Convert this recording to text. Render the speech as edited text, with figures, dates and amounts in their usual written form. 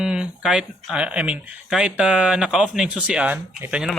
Kahit, I mean, kahit naka-off na yung susian, kita nyo naman.